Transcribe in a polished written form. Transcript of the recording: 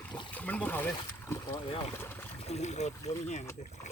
มันบ่เขาเลย พอแล้ว รถบ่มีแห้งเลย